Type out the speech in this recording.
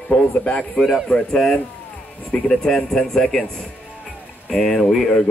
Pulls the back foot up for a 10. Speaking of 10, 10 seconds. And we are